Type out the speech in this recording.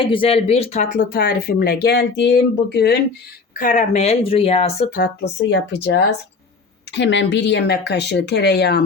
Güzel bir tatlı tarifimle geldim. Bugün karamel rüyası tatlısı yapacağız. Hemen bir yemek kaşığı tereyağı.